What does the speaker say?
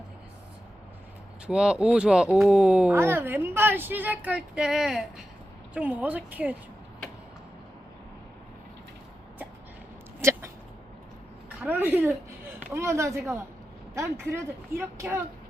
좋아, 오, 좋아, 오. 아, 나 왼발 시작할 때 좀 어색해져. 자. 자. 가람이는 엄마 나 잠깐만. 난 그래도 이렇게.